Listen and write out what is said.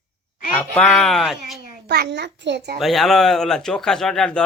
આ પાંચ. પાંચ નથી. ભાઈ, હાલો, ઓલા ચોખા ચોટાડ દો.